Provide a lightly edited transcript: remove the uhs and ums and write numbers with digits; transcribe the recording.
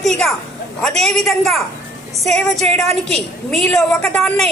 అదేవిధంగా సేవ చేయడానికి మీలో ఒకదాన్నై.